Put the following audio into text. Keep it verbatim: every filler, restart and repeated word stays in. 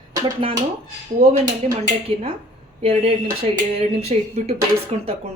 But ನಾನು ಓವೆನಲ್ಲಿ ಮಂಡಕ್ಕಿನ ಎರಡೆರಡು ನಿಮಿಷ ಎರಡು ನಿಮಿಷ ಇಟ್ಬಿಟ್ಟು ಬೇಯಿಸ್ಕೊಂಡು ತಗೊಂಡು.